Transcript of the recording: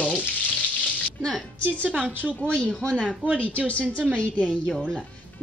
那鸡翅膀出锅以后呢，锅里就剩这么一点油了。